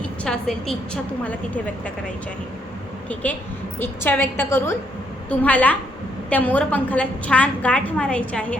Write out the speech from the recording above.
इच्छा असेल ती इच्छा तुम्हाला तिथे व्यक्त करायची आहे. ठीक आहे. इच्छा व्यक्त करून तुम्हाला त्या मोरपंखाला छान गाठ मारायची आहे.